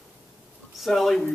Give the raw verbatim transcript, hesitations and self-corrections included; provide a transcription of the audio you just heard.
Sally, we